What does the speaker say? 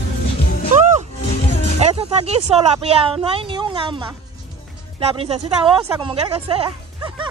Esto está aquí solapeado, no hay ni un alma. La princesita goza, como quiera que sea.